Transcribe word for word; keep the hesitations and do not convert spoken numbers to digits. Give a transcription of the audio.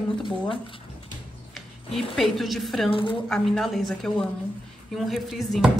Muito boa. E peito de frango à milanesa, que eu amo. E um refrizinho.